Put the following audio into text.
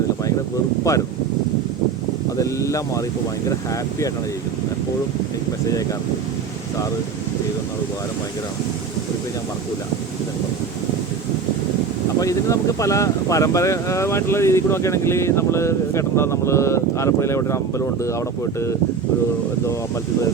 ഭയങ്കര വെറുപ്പായിരുന്നു. അതെല്ലാം മാറി ഇപ്പോൾ ഭയങ്കര ഹാപ്പി ആയിട്ടാണ് ജീവിക്കുന്നത്. എപ്പോഴും എനിക്ക് മെസ്സേജ് അയക്കാറുണ്ട്, സാറ് ചെയ്തു തന്ന ഉപകാരം ഭയങ്കരമാണ്, ഒരിക്കലും ഞാൻ മറക്കൂല എന്നൊക്കെ പറഞ്ഞു. അപ്പോൾ ഇതിന് നമുക്ക് പല പരമ്പരമായിട്ടുള്ള രീതിയിൽ കൂടെ നോക്കുകയാണെങ്കിൽ നമ്മൾ കേട്ടിട്ടുണ്ടാവും, നമ്മൾ ആലപ്പുഴയിലെ അവിടെ ഒരു അമ്പലമുണ്ട്, അവിടെ പോയിട്ട് ഒരു എന്തോ അമ്പലത്തിൽ.